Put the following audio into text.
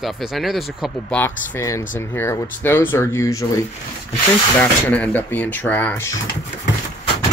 Stuff is. I know there's a couple box fans in here, which those are usually, I think that's going to end up being trash.